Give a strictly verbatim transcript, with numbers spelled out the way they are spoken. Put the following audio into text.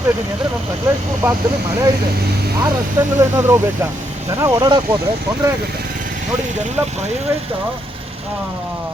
ಇದ್ದೀನಿ ಅಂದರೆ ನಮ್ಮ ಸಕಲೇಶ್ಪುರ ಭಾಗದಲ್ಲಿ ಮಳೆ ಇದೆ, ಆ ರಸ್ತೆಗಳು ಏನಾದರೂ ಬೇಕಾ? ಜನ ಓಡಾಡಕ್ಕೆ ಹೋದರೆ ತೊಂದರೆ ಆಗುತ್ತೆ. ನೋಡಿ, ಇದೆಲ್ಲ ಪ್ರೈವೇಟ್.